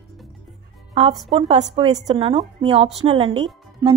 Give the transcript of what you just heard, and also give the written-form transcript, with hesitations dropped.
Half spoon పసుపు వేస్తున్నాను, మీ optional అండి.